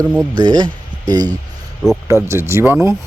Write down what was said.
মধ্যে এই রোগটার যে জীবাণু।